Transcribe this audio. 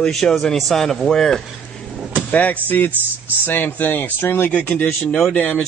Really shows any sign of wear. Back seats, same thing. Extremely good condition, no damage.